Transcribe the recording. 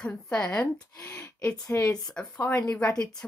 confirmed it is finally ready to